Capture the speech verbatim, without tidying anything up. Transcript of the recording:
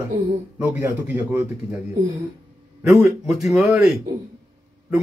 No nginya tũkinye kũrĩa tũkinyagia. Rĩu mũting'oe rĩ.